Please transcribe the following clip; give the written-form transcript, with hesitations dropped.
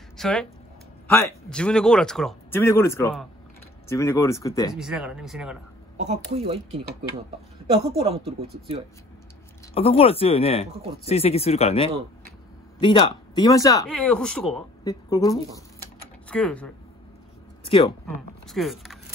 それはい。自分でゴーラ作ろう。自分でゴール作ろう。自分でゴール作って。見せながらね、見せながら。あ、かっこいいわ。一気にかっこよくなった。赤コーラ持っとるこいつ。強い。赤コーラ強いよね。赤コーラ強い。追跡するからね。うん。できた。できました。星とかは？え、これもつけるよ、それ。つけよう。うん、つける。